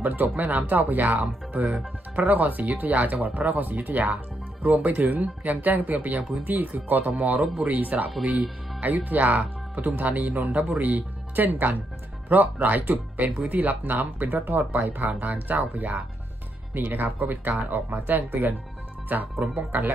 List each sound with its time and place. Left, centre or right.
0.0 s speech: right
16.7 s speech: right